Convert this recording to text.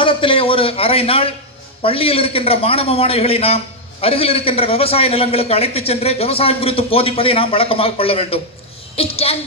மாதத்திலே ஒரு அரை நாள் பள்ளியில் இருக்கின்ற மாணவ மாணவிகளை நாம் அருகில் இருக்கின்ற விவசாய நிலங்களுக்கு அழைத்துச் சென்று விவசாயம் குறித்து போதிப்பதை நாம் வழக்கமாக கொள்ள வேண்டும். It can.